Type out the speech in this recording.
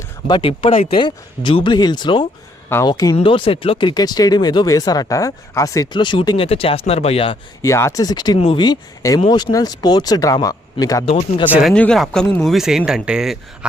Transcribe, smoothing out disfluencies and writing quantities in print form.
But ఇప్పుడైతే Jubilee హిల్స్లో ఒక ఇండోర్ సెట్లో క్రికెట్ స్టేడియం ఏదో వేశారట. ఆ సెట్లో షూటింగ్ అయితే చేస్తున్నారు భయ్య. ఈ RC 16 movie emotional sports drama, మీకు అర్థమవుతుంది కదా. చిరంజీవి గారి అప్కమింగ్ మూవీస్ ఏంటంటే